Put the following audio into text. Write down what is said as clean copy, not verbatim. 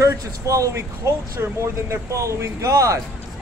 Church is following culture more than they're following God.